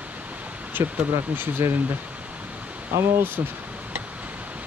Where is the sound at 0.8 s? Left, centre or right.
Right.